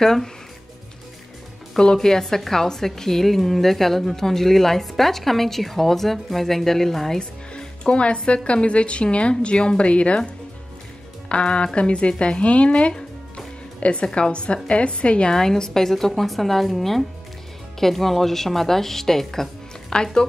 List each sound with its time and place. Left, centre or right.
0.0 s a woman's voice: centre
2.0 s a woman's voice: centre
7.2 s speech: left
14.0 s a woman's voice: centre
14.3 s speech: left
15.3 s a woman's voice: centre